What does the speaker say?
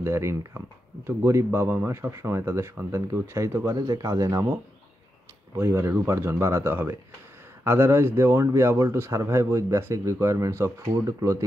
Their income. তো গরিব বাবা মা সবসময় তাদের সন্তানকে উৎসাহিত করে যে কাজে নামো, পরিবারের উপার্জন বাড়াতে হবে। Otherwise they won't be able to survive with basic requirements of food, clothing.